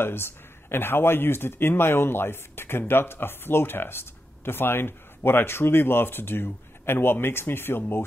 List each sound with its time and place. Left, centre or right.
0.0 s speech: left